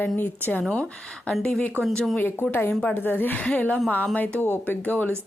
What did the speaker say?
అన్నీ ఇచ్చాను. అంటే ఇవి కొంచెం ఎక్కువ టైం పడుతుంది. ఇలా మా అమ్మ అయితే ఓపికగా ఒలుస్తుంది.